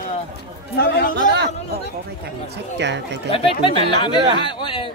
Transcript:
Có cái cảnh sách cái túi.